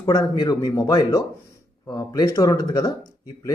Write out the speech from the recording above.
మీరు మీ మొబైల్లో play store ఉంటుంది కదా, ఈ ప్లే